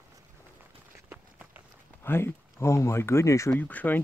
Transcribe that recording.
Hi. Oh my goodness, are you trying